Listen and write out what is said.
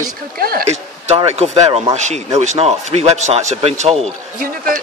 You could get. Is DirectGov there on my sheet? No, it's not. 3 websites have been told.